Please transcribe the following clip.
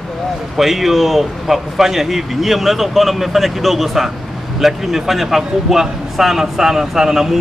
Kwa hiyo kwa kufanya hivi, nyie mnaweza kuona mmefanya kidogo sana, lakini mmefanya pakubwa sana sana sana na Mungu.